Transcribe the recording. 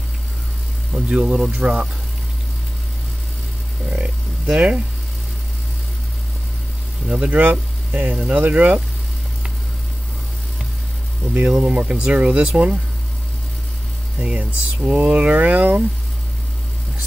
We'll do a little drop right there. Another drop and another drop. We'll be a little more conservative with this one. Again, swirl it around.